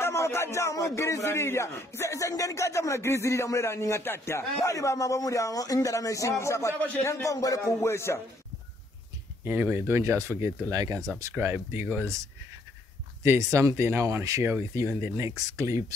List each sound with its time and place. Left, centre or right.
0.0 s speech: left
4.6 s speech: left
7.3 s speech: left
7.8 s speech: left
9.4 s speech: right
11.3 s speech: right
13.2 s speech: right